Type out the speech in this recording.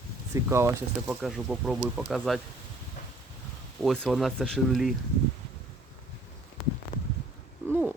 Цікаво, зараз я покажу, попробую показати. Ось вона, ця Шинлі. Ну,